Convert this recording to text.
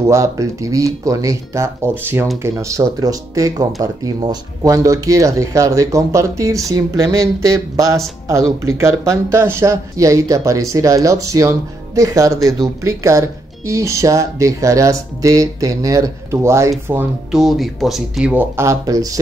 Apple TV con esta opción que nosotros te compartimos. Cuando quieras dejar de compartir, simplemente vas a duplicar pantalla y ahí te aparecerá la opción dejar de duplicar y ya dejarás de tener tu iPhone, tu dispositivo Apple.